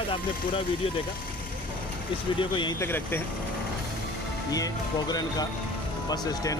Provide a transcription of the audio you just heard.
आपने पूरा वीडियो देखा, इस वीडियो को यहीं तक रखते हैं। ये पोखरण का बस स्टैंड।